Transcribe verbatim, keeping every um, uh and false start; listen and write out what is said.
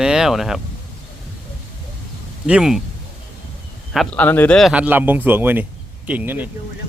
แล้วนะครับ ยิ้ม ฮัดอันนั้นเด้อฮัดลำบวงสรวงไว้นี่ เก่งนะนี่ อยู่แล้ว